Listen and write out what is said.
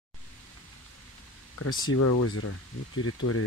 Красивое озеро. Вот территория.